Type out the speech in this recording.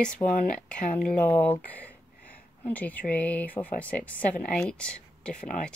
This one can log 1, 2, 3, 4, 5, 6, 7, 8 different items.